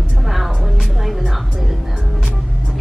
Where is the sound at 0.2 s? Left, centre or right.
Centre.